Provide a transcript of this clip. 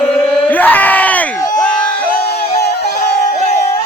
Yeay!